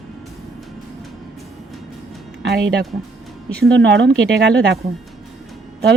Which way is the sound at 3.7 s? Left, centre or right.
Right.